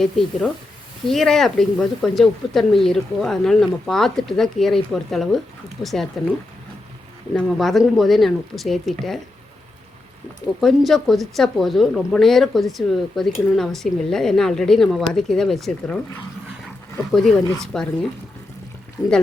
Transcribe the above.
சேர்த்திக்கிறோம். கீரை அப்படிங்கும்போது கொஞ்சம் உப்புத்தன்மை இருக்கும். அதனால் நம்ம பார்த்துட்டு தான் கீரை பொறுத்தளவு உப்பு சேர்த்தணும். நம்ம வதங்கும் போதே நான் உப்பு சேர்த்திட்டேன். கொஞ்சம் கொதிச்சா போதும், ரொம்ப நேரம் கொதிக்கணும்னு அவசியம் இல்லை. ஏன்னா ஆல்ரெடி நம்ம வதக்கி தான் வச்சுருக்கிறோம். இப்போ கொதி வந்துச்சு பாருங்கள். இந்த.